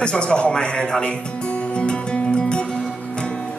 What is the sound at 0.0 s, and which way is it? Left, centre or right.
A man's voice, left.